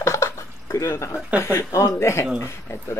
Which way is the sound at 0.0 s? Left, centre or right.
Left.